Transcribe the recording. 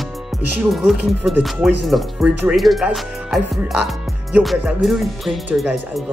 Is she looking for the toys in the refrigerator, guys? Yo, guys, I literally pranked her, guys. I love.